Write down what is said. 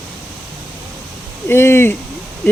এই।